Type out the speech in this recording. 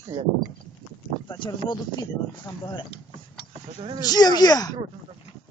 Та через воду піде, ну, там до гори. Є, є!